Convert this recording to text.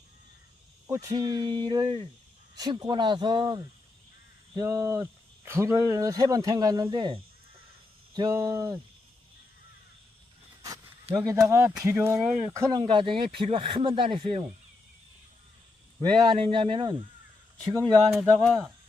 꼬치를 심고 나서 저 줄을 세 번 탱갔는데 여기다가 비료를 크는 과정에 비료 한 번도 안 했어요. 왜 안 했냐면은 지금 이 안에다가.